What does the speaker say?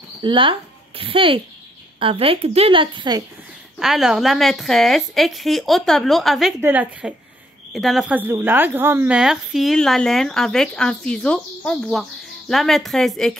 La craie. Avec de la craie. Alors, la maîtresse écrit au tableau avec de la craie. Et dans la phrase الأولى, grand-mère file la laine avec un fuseau en bois. La maîtresse.